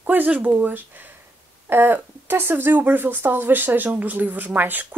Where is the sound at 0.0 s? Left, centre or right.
Right.